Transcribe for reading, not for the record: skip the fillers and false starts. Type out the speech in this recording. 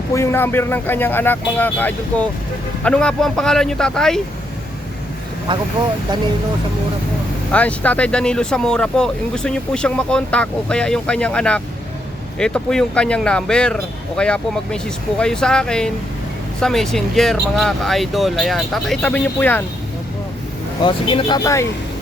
Po yung number ng kanyang anak, mga ka-idol ko. Ano nga po ang pangalan niyo, tatay? Ako po, Danilo Zamora po. Ah, si Tatay Danilo Zamora po. Yung gusto niyo po siyang makontak o kaya yung kanyang anak, ito po yung kanyang number. O kaya po mag-message po kayo sa akin sa Messenger, mga ka-idol. Ayan. Tatay, itabi niyo po yan. Opo. O, sige na, tatay.